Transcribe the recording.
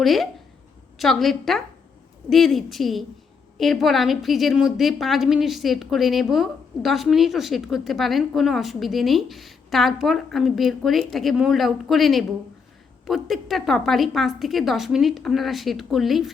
করে চকলেটটা দিয়ে দিচ্ছি। এরপর আমি ফ্রিজের মধ্যে 5 মিনিট সেট করে নেব, 10 মিনিটও সেট করতে পারেন, কোনো অসুবিধে নেই। তারপর আমি বের করে এটাকে মোল্ড আউট করে নেব। প্রত্যেকটা টপারই 5 থেকে 10 মিনিট আপনারা সেট করলেই।